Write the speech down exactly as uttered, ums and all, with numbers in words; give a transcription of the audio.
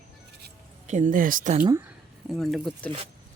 కింద వేస్తాను. ఇవ్వండి గుత్తులు.